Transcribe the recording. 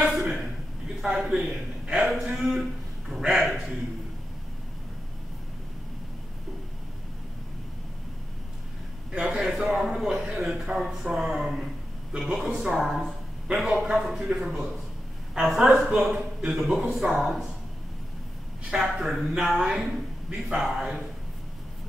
Listening, you can type it in. Attitude, gratitude. Okay, so I'm going to go ahead and come from the book of Psalms. We're going to come from two different books. Our first book is the book of Psalms, chapter 95.